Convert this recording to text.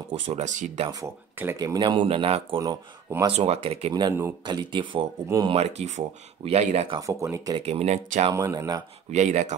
Ko sɔrɔdasi dan fɔ kɛlɛkɛminɛn mun nana kɔnɔ, u ma sɔn ka kɛlɛkɛminɛn ninnu qualité fɔ, u m'u marque fɔ. U y'a yira k'a fɔ kɔni kɛlɛkɛminɛn caman nana, u y'a yira k'a.